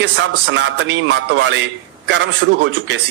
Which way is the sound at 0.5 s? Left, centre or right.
Right.